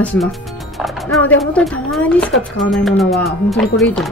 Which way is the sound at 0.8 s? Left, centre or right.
Centre.